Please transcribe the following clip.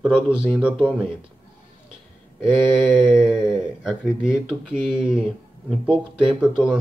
produzindo atualmente. Acredito que em pouco tempo eu estou